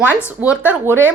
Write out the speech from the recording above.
once ஒருத்தர் ஒரே